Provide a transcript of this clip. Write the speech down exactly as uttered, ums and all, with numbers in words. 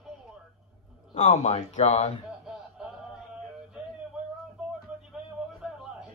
Oh my god. Uh, David, we're on board with you, man. What was that like?